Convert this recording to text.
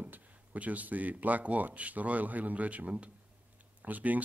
Which is the Black Watch, the Royal Highland Regiment, was being